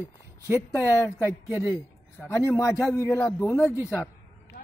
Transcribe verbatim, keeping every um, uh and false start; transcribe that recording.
शेत तयार केले आणि माझ्या विहिरीला दोनच दिवसात.